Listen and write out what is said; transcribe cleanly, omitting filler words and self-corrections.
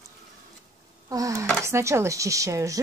Сначала счищаю